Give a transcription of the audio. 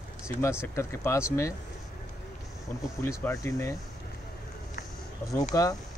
Sigma sector के पास में उनको पुलिस पार्टी ने रोका।